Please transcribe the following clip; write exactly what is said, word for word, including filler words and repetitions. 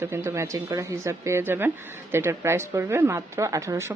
কিন্তু ম্যাচিং করা হিজাব পেয়ে যাবেন। তো এটার প্রাইস পড়বে মাত্র আঠারোশো।